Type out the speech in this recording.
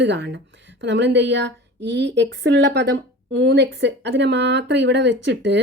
കാണണം. അപ്പോൾ നമ്മൾ എന്ത് ചെയ്യുക? ഈ എക്സ് ഉള്ള പദം 3x അതിനെ മാത്രം ഇവിടെ വെച്ചിട്ട്.